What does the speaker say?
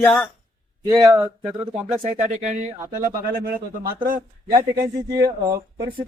या जे छत्रपती कॉम्प्लेक्स आहे त्या ठिकाणी आपल्याला बघायला मिळत होतं. मात्र या ठिकाणची जी परिस्थिती.